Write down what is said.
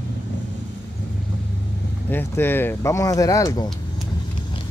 Vamos a hacer algo.